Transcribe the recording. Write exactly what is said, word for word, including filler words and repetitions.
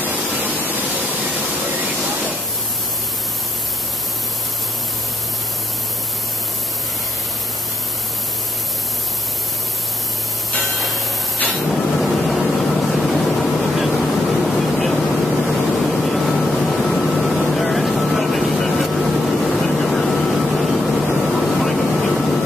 (no speech)